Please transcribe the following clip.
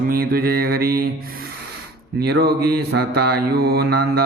तुझे घरी निरोगी सतायू नांदा.